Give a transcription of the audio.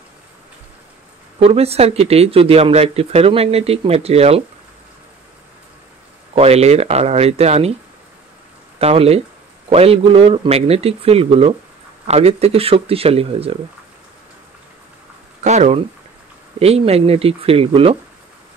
পূর্বের সার্কিটে যদি আমরা একটি ফেরোম্যাগনেটিক ম্যাটেরিয়াল কয়েলের আড়াআড়িতে আনি, তাহলে কয়েলগুলোর ম্যাগনেটিক ফিল্ডগুলো আগের থেকে শক্তিশালী হয়ে যাবে, কারণ এই ম্যাগনেটিক ফিল্ডগুলো।